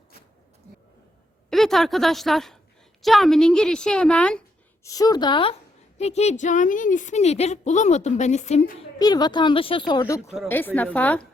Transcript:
Evet arkadaşlar, caminin girişi hemen şurada. Peki caminin ismi nedir? Bulamadım ben isim. Bir vatandaşa sorduk, esnafa.